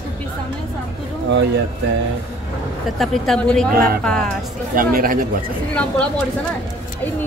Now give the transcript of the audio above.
Pisangnya satu dong. Oh iya teh. Tetap ditaburi kelapa. Yang merahnya buat saya. Sini lampu-lampu di sana. Ini.